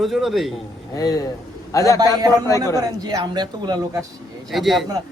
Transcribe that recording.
জোড়া রে। এই আচ্ছা, তারপর ভাই, এখন মনে করেন যে আমরা এতগুলা লোক আসছি, এই যে আপনারা।